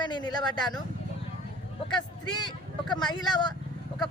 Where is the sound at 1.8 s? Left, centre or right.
Centre.